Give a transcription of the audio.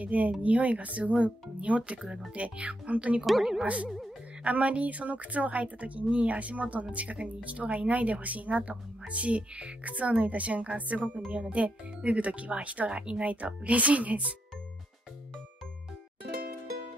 で、匂いがすごい匂ってくるので、本当に困ります。あまりその靴を履いた時に足元の近くに人がいないでほしいなと思いますし、靴を脱いだ瞬間すごく匂うので、脱ぐ時は人がいないと嬉しいです。